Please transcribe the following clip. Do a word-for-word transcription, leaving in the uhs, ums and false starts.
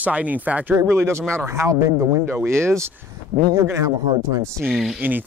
Deciding factor. It really doesn't matter how big the window is. You're gonna have a hard time seeing anything.